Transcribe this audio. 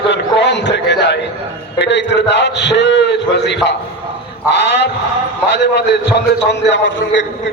কম থেকে যায়। এটাই ছিল তার শেষ ওয়াজিফা। আর মাঝে মাঝে ছন্দে ছন্দে আমার সঙ্গে।